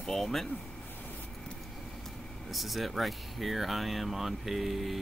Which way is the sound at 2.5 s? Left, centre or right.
Centre.